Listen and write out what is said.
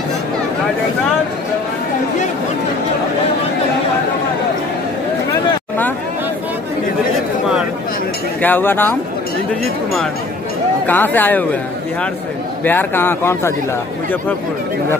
इंद्रजीत कुमार। क्या हुआ नाम? इंद्रजीत कुमार। कहाँ से आए हुए हैं? बिहार से। बिहार कहाँ, कौन सा जिला? मुजफ्फरपुर।